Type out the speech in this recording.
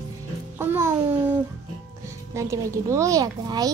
Aku mau ganti baju dulu ya guys.